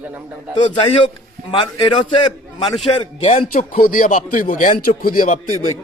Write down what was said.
তো যাই হোক, এটা হচ্ছে মানুষের জ্ঞান চক্ষু দিয়ে ভাবতেইব, জ্ঞান চক্ষু দিয়ে ভাবতেইব।